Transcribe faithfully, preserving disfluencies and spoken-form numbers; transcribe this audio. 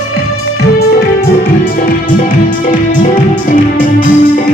(no speech)